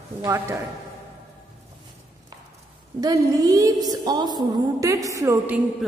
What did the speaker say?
Water. The leaves of rooted floating